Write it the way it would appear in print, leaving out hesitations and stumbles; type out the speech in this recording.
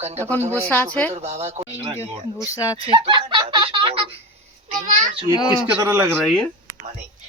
এখন বসে আছে, এই যে বসে আছে। ये किसके तरह लग रहा है ये?